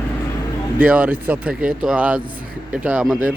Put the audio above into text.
দেওয়ার ইচ্ছা থাকে। তো আজ এটা আমাদের।